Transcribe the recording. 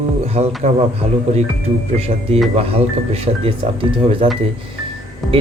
হালকা বা ভালো করে একটু প্রেশার দিয়ে বা হালকা প্রেশার দিয়ে চাপ দিতে হবে, যাতে।